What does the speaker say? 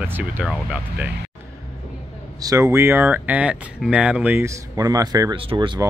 Let's see what they're all about today. So we are at Natalie's, one of my favorite stores of all.